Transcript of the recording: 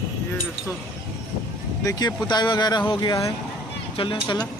ये दोस्तों देखिए पुताई वगैरह हो गया है। चले चला।